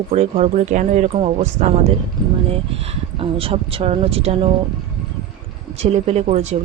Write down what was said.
উপরে ঘরগুলো কেন এরকম অবস্থা আমাদের, মানে সব ছড়ানো ছিটানো ছেলে পেলে করেছে।